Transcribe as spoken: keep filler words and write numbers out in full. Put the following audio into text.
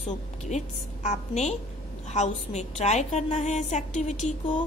So kids, आपने house में try करना है इस एक्टिविटी को।